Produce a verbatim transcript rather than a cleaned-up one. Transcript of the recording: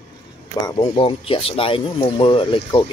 បាទបងបងជាក់ស្ដែងមកមើលលេខកូដ។